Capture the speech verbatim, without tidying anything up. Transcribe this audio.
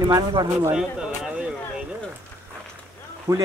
मान्छे पठाउनु भएन।